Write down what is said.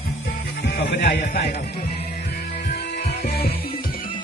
ขอบคุณยายใส่ครับ